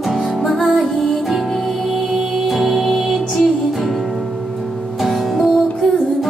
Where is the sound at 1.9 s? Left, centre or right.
Centre.